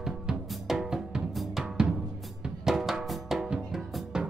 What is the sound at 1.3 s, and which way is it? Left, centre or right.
Drum, centre.